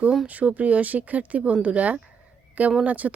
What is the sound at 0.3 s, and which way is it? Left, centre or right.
Speech, right.